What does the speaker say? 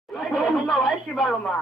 엄마 와이 씨발놈아.